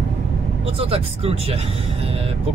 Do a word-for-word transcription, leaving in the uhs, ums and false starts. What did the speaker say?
No co tak w skrócie.